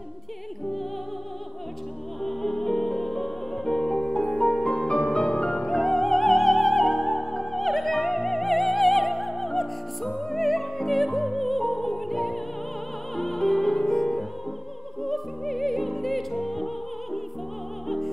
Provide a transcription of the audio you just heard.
天歌唱。最美的姑娘，飞扬的长发。